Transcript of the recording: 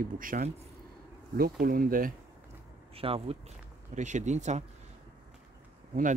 Bucșani, locul unde și-a avut reședința una.